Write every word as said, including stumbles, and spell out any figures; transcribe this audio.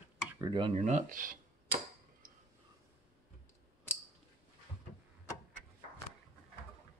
Screw down your nuts.